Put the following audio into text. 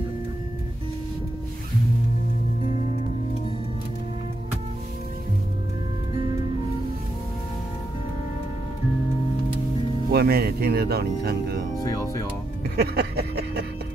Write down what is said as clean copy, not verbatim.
外面也听得到你唱歌哦。是哦，是哦。